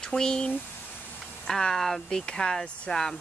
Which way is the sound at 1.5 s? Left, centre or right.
Centre.